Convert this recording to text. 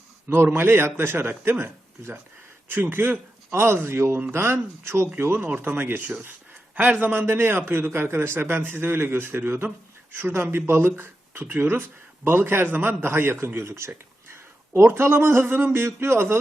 Normale yaklaşarak, değil mi? Güzel. Çünkü az yoğundan çok yoğun ortama geçiyoruz. Her zaman da ne yapıyorduk arkadaşlar? Ben size öyle gösteriyordum. Şuradan bir balık tutuyoruz. Balık her zaman daha yakın gözükecek. Ortalama hızının büyüklüğü azalır.